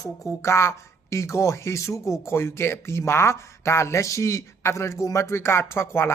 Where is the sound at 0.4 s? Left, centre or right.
Left.